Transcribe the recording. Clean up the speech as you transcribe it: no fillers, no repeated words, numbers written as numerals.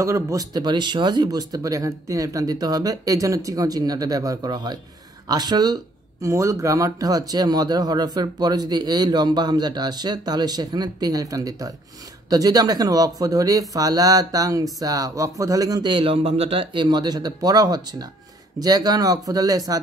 করে বুঝতে পারি, সহজেই বুঝতে পারি এখানে তিন আলিফ টান দিতে হবে, এই জন্য চিকন চিহ্নটা ব্যবহার করা হয়। আসল মূল গ্রামারটা হচ্ছে মদের হরফের পরে যদি এই লম্বা হামজাটা আসে তাহলে সেখানে তিন আলিফ টান দিতে হয়। তো যদি আমরা এখানে ওয়াকফ ধরি ফালা তাংসা, ওয়াকফ ধরলে কিন্তু এই লম্বা হামজাটা এই মদের সাথে পড়া হচ্ছে না, যে কারণে ওয়াকফ ধরলে।